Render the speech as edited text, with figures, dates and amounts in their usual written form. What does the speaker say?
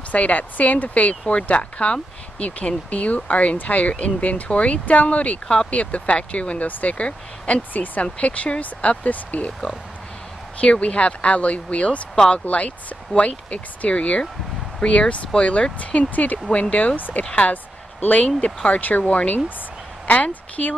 Website at santafeford.com. You can view our entire inventory, download a copy of the factory window sticker, and see some pictures of this vehicle. Here we have alloy wheels, fog lights, white exterior, rear spoiler, tinted windows. It has lane departure warnings and keyless.